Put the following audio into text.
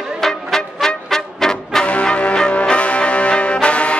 (no speech)